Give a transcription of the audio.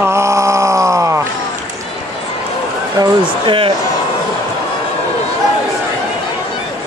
Ah, that was it.